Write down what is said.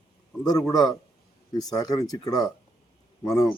అందరూ కూడా ఈ సహకరించి ఇక్కడ మనం.